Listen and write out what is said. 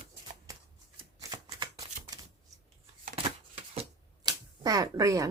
8เหรียญ